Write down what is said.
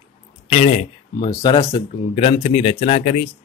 એણે સરસ ગ્રંથની રચના કરી.